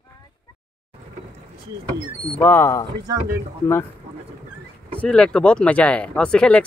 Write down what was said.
This is the वाह। Switzerland of Arunachal Pradesh. Si lake तो बहुत मजा है। और sikhe lake.